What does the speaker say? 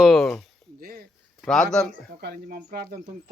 ప్రార్థన. ఒక నుంచి మనం ప్రార్థన.